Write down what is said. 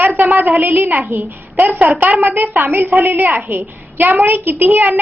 जमा झालेली नाही, तर सरकारमध्ये सामील झालेले आहे. यामुळे कितीही अन्याय.